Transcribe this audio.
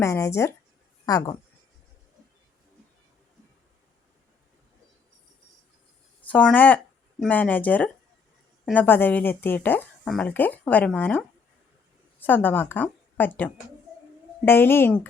Manager ആകും. Zonal manager എന്ന പദവിയിലെത്തിയിട്ട് നമ്മൾക്ക് വരുമാനം സ്വന്തമാക്കാൻ പറ്റും. ഡെയിലി.